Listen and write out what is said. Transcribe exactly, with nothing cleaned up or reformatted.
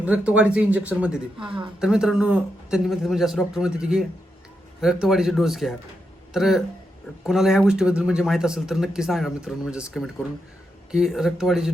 रक्तवाढीचे injection म्हणते ते. हा हा तर मित्रांनो, त्यांनी म्हणते, म्हणजे असं डॉक्टर म्हणते की रक्तवाढीचे डोस घ्या. तर कोणाला ह्या गोष्टीबद्दल म्हणजे माहीत असेल तर नक्की सांगा मित्रांनो, म्हणजे कमेंट करून की रक्तवाढीचे.